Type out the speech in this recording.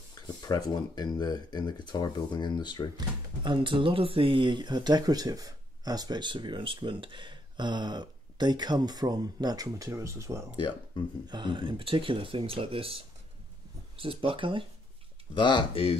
kind of prevalent in the guitar building industry. And a lot of the decorative aspects of your instrument, they come from natural materials as well. Yeah. Mm-hmm. In particular, things like this. Is this buckeye? That is.